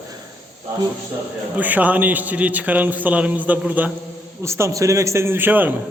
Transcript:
Bu şahane işçiliği çıkaran ustalarımız da burada. Ustam, söylemek istediğiniz bir şey var mı?